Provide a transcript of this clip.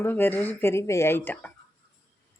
ரொம்ப பெரிய பெரிய பையன் ஆகிட்டான்.